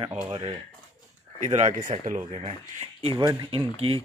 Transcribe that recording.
और इधर आके सेटल हो गए हैं। इवन इनकी।